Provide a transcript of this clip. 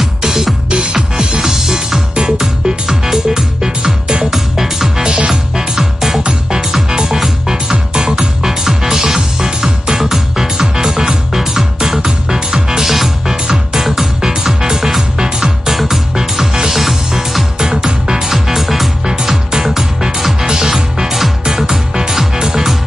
(no speech)